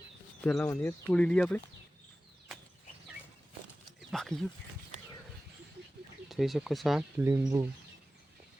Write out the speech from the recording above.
પહેલાં મને તોડી લઈએ આપણે. બાકી ગયું. જોઈ શકો છો આ લીંબુ.